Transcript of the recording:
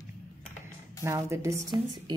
Now the distance